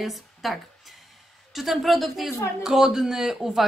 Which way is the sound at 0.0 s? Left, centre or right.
Centre.